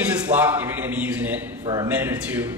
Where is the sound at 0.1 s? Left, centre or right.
Centre.